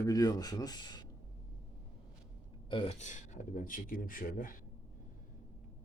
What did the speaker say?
Biliyor musunuz? Evet. Hadi ben çekeyim şöyle.